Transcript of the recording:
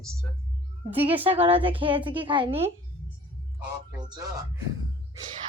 জিজ্ঞাসা করা যে খেয়েছে কি খায়নি। ও, খেয়েছো?